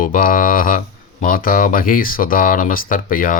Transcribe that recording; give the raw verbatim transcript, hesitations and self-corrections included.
பாஹ மாதாமகி ஸ்வதா நமஸ்தர்ப்பயா.